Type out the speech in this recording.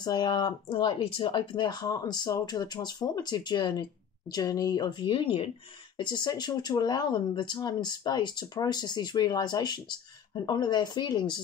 They are likely to open their heart and soul to the transformative journey of union. It's essential to allow them the time and space to process these realizations and honor their feelings.